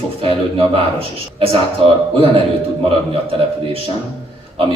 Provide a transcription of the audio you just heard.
Fog fejlődni a város is. Ezáltal olyan erő tud maradni a településen, ami